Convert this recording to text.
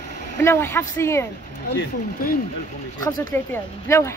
بناوها الحفصيين. 1235 بناوها.